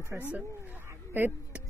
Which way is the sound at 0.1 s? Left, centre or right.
Right.